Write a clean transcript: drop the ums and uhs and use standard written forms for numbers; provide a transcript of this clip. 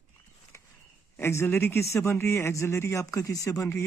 Axillary किससे बन रही है? एक्सिलरी आपका किससे बन रही है?